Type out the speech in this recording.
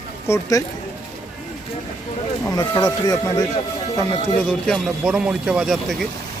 করতে। আমরা সরাসরি আপনাদের সামনে তুলে ধরছি আমরা বড় মরিচা বাজার থেকে।